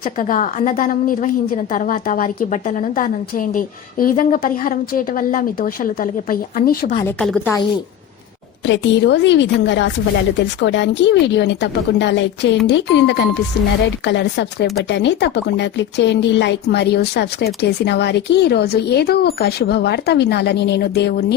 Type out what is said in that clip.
చక్కగా అన్నదానం నిర్వహించిన తర్వాత వారికి బట్టలను దానం చేయండి. ఈ విధంగా పరిహారం చేయటం వల్ల మీ దోషాలు తొలగిపోయి అన్ని శుభాలే కలుగుతాయి. ప్రతిరోజు ఈ విధంగా రాశి ఫలాలు తెలుసుకోవడానికి వీడియోని తప్పకుండా లైక్ చేయండి. క్రింద కనిపిస్తున్న red colour subscribe బటన్ని తప్పకుండా క్లిక్ చేయండి. లైక్ మరియు సబ్స్క్రైబ్ చేసిన వారికి ఈ రోజు ఏదో ఒక శుభవార్త వినాలని నేను దేవుణ్ణి.